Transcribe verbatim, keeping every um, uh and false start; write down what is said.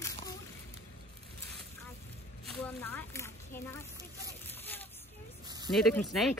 Cold. I will not and I cannot sleep when it's cold upstairs. So it's Neither can Snake.